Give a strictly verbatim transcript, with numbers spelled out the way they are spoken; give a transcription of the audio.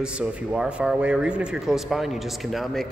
So if you are far away, or even if you're close by and you just cannot make